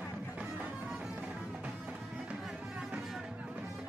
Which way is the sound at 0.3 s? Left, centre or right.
Centre.